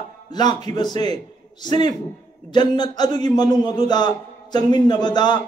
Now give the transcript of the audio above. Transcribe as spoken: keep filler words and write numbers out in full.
ꯂꯥꯛꯈꯤꯕꯁꯦ सिर्फ जन्नत अदुगी मनुंग अदुदा चंगमिन्नबदा।